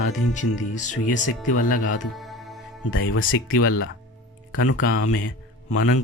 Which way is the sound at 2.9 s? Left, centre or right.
Left.